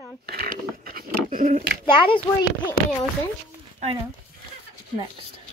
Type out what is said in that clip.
That is where you paint my nails in. I know. Next.